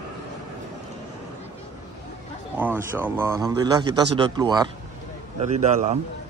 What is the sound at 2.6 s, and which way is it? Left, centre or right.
A man's voice, centre.